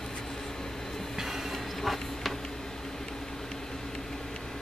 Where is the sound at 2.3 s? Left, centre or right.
Centre.